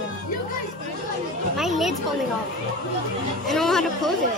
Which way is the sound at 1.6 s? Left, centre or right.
Centre.